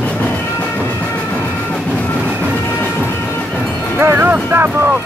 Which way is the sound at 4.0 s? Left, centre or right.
Right.